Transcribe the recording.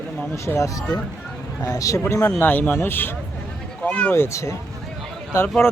মানুষের আজকে সে পরিমাণ নাই, মানুষ কম রয়েছে। তারপরও।